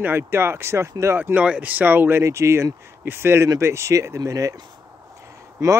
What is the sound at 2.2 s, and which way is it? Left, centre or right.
Speech, right.